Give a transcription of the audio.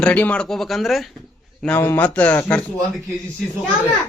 Ready ಮಾಡ್ಕೋಬೇಕಂದ್ರೆ ನಾವು ಮತ್ತೆ ಖರ್ಚು. 1 ಕೆಜಿ ಸೀಸ್ ಹೋಗದ್ರಿ.